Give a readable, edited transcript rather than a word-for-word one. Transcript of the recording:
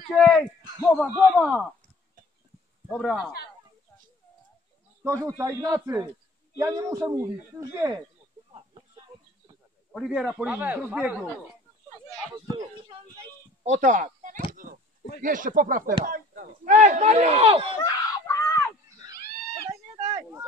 Szybciej! Głowa, głowa! Dobra. To rzuca, Ignacy. Ja nie muszę mówić, ty już wiesz. Oliwiera po linii, z rozbiegu. O tak. Jeszcze popraw teraz. Ej, Mario!